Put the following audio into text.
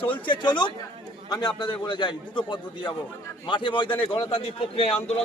চলছে চলুক, আমি আপনাদের বলে যাই দুটো পদ্ধতি যাবো। মাঠে ময়দানে গণতান্ত্রিক প্রক্রিয়ায় আন্দোলন।